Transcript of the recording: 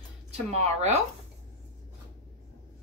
tomorrow.